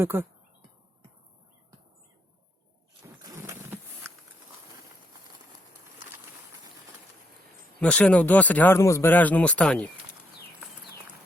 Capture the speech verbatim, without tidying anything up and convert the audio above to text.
Машина в досить гарному збереженому стані.